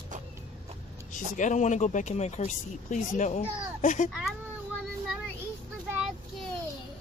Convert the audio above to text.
She's like, I don't want to go back in my car seat. Please, no. I don't want another Easter basket.